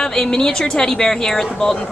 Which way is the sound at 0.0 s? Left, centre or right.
Centre.